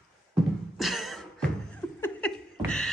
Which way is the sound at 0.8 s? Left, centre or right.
Centre.